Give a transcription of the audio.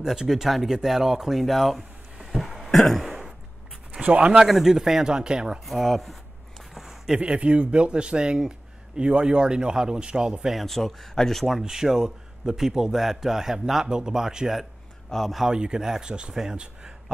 That's a good time to get that all cleaned out. So I'm not going to do the fans on camera. If you've built this thing, you already know how to install the fans. So I just wanted to show the people that have not built the box yet how you can access the fans.